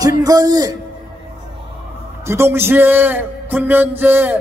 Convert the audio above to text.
김건희 부동시에 군면제